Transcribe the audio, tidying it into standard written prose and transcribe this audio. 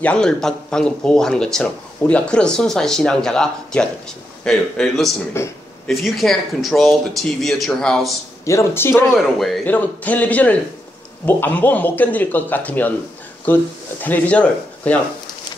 양을 방금 보호하는 것처럼 우리가 그런 순수한 신앙자가 되어야 될 것입니다. Hey, hey, listen to me. If you can't control the TV at your house, 여러분 TV throw it away. 여러분 텔레비전을 뭐 안 보면 못 견딜 것 같으면 그 텔레비전을 그냥